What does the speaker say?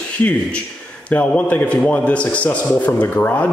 Huge. Now, one thing, if you want this accessible from the garage,